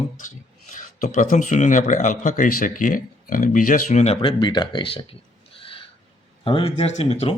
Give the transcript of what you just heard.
Three. તો પ્રથમ શૂન્યને આપણે આલ્ફા કહી શકીએ અને બીજા શૂન્યને આપણે બીટા કહી શકીએ. હવે વિદ્યાર્થી મિત્રો.